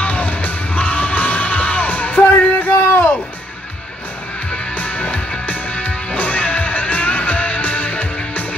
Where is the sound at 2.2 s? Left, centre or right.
Left.